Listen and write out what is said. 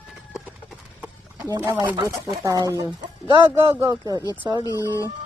Yan ah, may boots po tayo. Go, go, go, go. It's sorry.